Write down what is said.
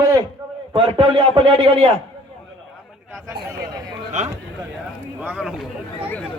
परटवली, आपण या ठिकाणी या.